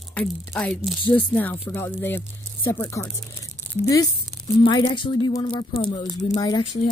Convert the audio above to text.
I just now forgot that they have separate cards. This might actually be one of our promos. We might actually